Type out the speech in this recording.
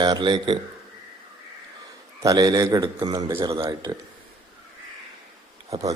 ഹെയറിലേക്ക് തലയിലേക്ക് എടുക്കുന്നുണ്ട് ചെറുതായിട്ട്. അപ്പോൾ.